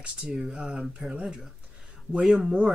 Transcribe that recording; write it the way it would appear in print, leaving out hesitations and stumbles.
To Perelandra. William Moore